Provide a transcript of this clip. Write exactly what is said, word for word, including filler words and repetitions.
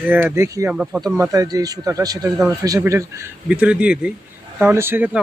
দেখি আমরা প্রথম মাথায় যে সুতাটা সেটা যদি আমরা প্রেসার ফিটের ভিতরে দিয়ে দিই, তাহলে সেক্ষেত্রে।